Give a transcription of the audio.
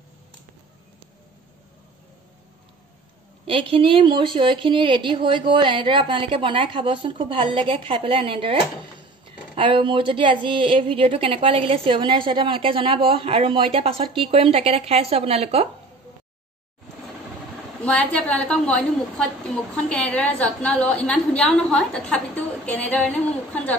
এইখিনি মোৰ চিৰৈখিনি ৰেডি হৈ গ'ল। এনেদৰে আপোনালোকে বনাই খাবচোন, খুব ভাল লাগে খাই পেলাই এনেদৰে। আৰু মোৰ যদি আজি এই ভিডিঅ'টো কেনেকুৱা লাগিলে চিৰৈ বনোৱা ৰেচিপিটো আপোনালোকে জনাব। আৰু মই এতিয়া পাছত কি কৰিম তাকে দেখাই আছোঁ আপোনালোকক। মই আজি আপোনালোকক মইনো মুখখন কেনেদৰে যত্ন লওঁ, ইমান ধুনীয়াও নহয় তথাপিতো কেনেধৰণে মোৰ মুখখন।